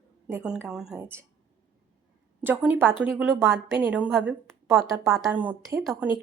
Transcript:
দেখুন কেমন হয়েছে। যখনই পাতুরিগুলো বাঁধবেন এরমভাবে পাতার মধ্যে, তখন।